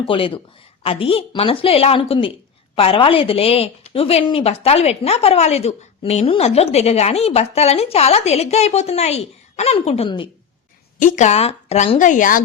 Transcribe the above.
అనుకోలేదు. అది మనసులో ఎలా అనుకుంది, పర్వాలేదులే, నువ్వెన్ని బస్తాలు పెట్టినా పర్వాలేదు, నేను నదిలోకి దిగగానే ఈ బస్తాలన్నీ చాలా తేలిగ్గా అయిపోతున్నాయి అని అనుకుంటుంది. ఇక రంగయ్య.